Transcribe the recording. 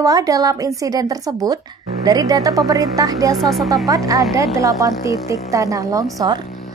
Dalam insiden tersebut, dari data pemerintah desa setempat ada 8 titik tanah longsor.